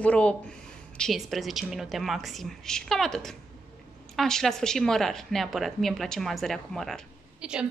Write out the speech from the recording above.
Vreo 15 minute maxim și cam atât. A, și la sfârșit mărar, neapărat. Mie îmi place mazărea cu mărar. Deci am